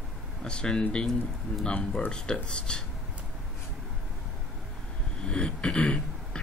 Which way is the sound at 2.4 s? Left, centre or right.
Centre.